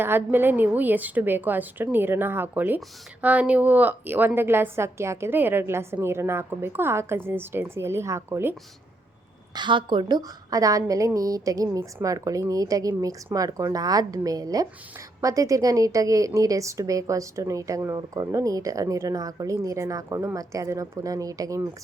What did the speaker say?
ಆದಮೇಲೆ ನೀವು ಎಷ್ಟು ಬೇಕೋ ಅಷ್ಟು ನೀರನ್ನು ಹಾಕ್ಕೊಳ್ಳಿ. ನೀವು ಒಂದು ಗ್ಲಾಸ್ ಅಕ್ಕಿ ಹಾಕಿದರೆ 2 ಗ್ಲಾಸ್ ನೀರನ್ನು ಹಾಕ್ಕೋಬೇಕು. ಆ ಕನ್ಸಿಸ್ಟೆನ್ಸಿಯಲ್ಲಿ ಹಾಕ್ಕೊಳ್ಳಿ. ಹಾಕ್ಕೊಂಡು ಅದಾದಮೇಲೆ ನೀಟಾಗಿ ಮಿಕ್ಸ್ ಮಾಡ್ಕೊಳ್ಳಿ. ನೀಟಾಗಿ ಮಿಕ್ಸ್ ಮಾಡ್ಕೊಂಡು ಆದಮೇಲೆ ಮತ್ತೆ ತಿರ್ಗಾ ನೀಟಾಗಿ ನೀರು ಎಷ್ಟು ಬೇಕೋ ಅಷ್ಟು ನೀಟಾಗಿ ನೋಡಿಕೊಂಡು ನೀರನ್ನು ಹಾಕ್ಕೊಳ್ಳಿ. ನೀರನ್ನು ಹಾಕ್ಕೊಂಡು ಮತ್ತೆ ಅದನ್ನು ಪುನಃ ನೀಟಾಗಿ ಮಿಕ್ಸ್.